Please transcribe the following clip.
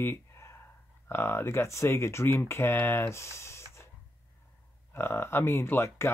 They got Sega Dreamcast. I mean, like,